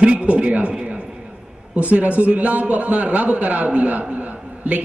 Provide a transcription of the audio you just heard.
हो गया, उसने रसूलुल्लाह को अपना रब करार दिया। लेकिन।